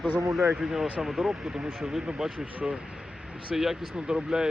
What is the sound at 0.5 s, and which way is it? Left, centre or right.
Speech, centre.